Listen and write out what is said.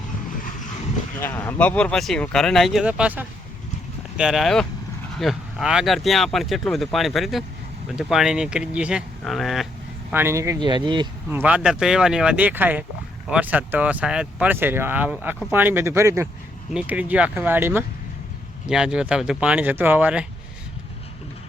હા, બપોર પછી હું ઘરે આવી ગયો હતો પાછો. અત્યારે આવ્યો. જો આગળ ત્યાં પણ કેટલું બધું પાણી ભર્યું હતું, બધું પાણી નીકળી ગયું છે અને પાણી નીકળી ગયું. હજી વાદળ તો એવા ને એવા દેખાય, વરસાદ તો શાયદ પડશે રહ્યો. આ આખું પાણી બધું ભર્યું હતું, નીકળી ગયું આખી વાડીમાં. જ્યાં જોતા બધું પાણી જતું સવારે.